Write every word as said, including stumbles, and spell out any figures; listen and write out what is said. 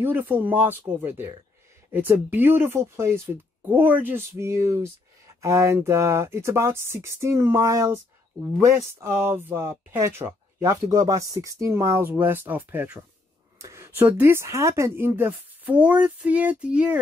Beautiful mosque over there. It's a beautiful place with gorgeous views, and uh, it's about sixteen miles west of uh, Petra. You have to go about sixteen miles west of Petra. So this happened in the fortieth year.